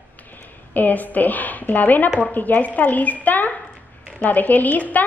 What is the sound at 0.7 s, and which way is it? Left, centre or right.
Speech, left.